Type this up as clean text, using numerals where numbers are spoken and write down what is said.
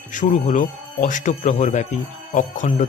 শুরু হলো অষ্টপ্রহরব্যাপী অখণ্ড।